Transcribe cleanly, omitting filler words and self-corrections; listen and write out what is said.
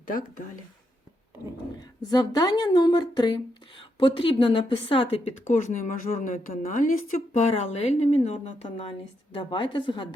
Так далі. Завдання номер 3. Потрібно написати під кожною мажорною тональністю паралельну мінорну тональність. Давайте згадаємо.